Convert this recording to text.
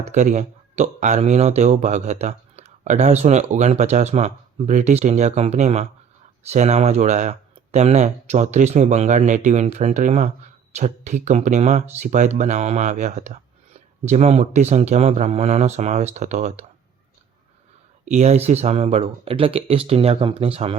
કરીએ તો આર્મીનો તેઓ ભાગ હતા. 1849માં બ્રિટિશ ઇન્ડિયા કંપનીમાં સેનામાં જોડાયા. તેમને 34મી બંગાળ નેટિવ ઇન્ફન્ટ્રીમાં છઠ્ઠી કંપનીમાં સિપાહી બનાવવામાં આવ્યા હતા, જેમાં મોટી સંખ્યામાં બ્રાહ્મણોનો સમાવેશ થતો હતો. ઈઆઈસી સામે બળવો, એટલે કે East India company સામે.